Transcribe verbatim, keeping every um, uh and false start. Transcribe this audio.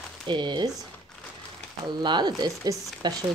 is a lot of this is special.